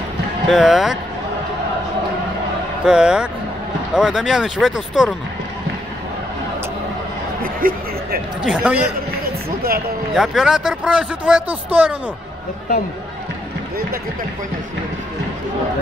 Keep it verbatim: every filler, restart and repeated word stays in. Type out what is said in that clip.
Так. Так. Давай, Дамьяныч, в эту сторону. Не, ну я... Сюда давай. Оператор просит в эту сторону. Вот там. Да и так, и так понятно.